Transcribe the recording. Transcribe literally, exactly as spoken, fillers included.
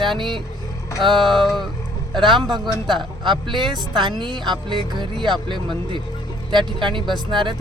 आणि अ, राम भगवंता आपले स्थानी, आपले घरी, आपले मंदिर त्या ठिकाणी बसणार आहेत.